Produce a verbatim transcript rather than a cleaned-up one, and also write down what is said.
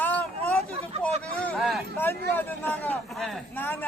மோட்டுக்கு போகுது, தண்ணி வாட்டுனாங்க. நான்.